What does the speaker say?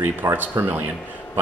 Parts per million.